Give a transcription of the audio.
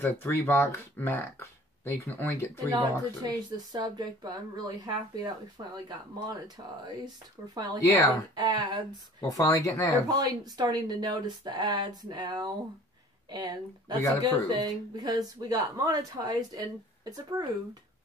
The 3 box max. They can only get 3 boxes. Not to change the subject, but I'm really happy that we finally got monetized. We're finally having ads. We're finally getting ads. We're probably starting to notice the ads now. And that's a good thing because we got monetized and it's approved.